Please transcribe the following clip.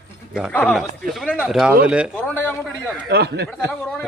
ഇതാ കണ്ട, രാവിലെ. രാവിലെ.